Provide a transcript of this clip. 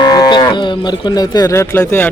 Okay, మరికొన్ని అయితే రేట్లు అయితే.